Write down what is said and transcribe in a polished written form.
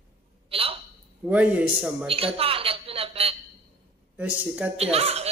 Hello? ወይ ይሰማል። ይቅርታ እንደብ ነበር። እሺ ቀጥይ።